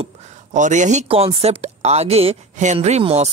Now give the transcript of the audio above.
और यही कॉन्सेप्ट आगे हेनरी मॉस।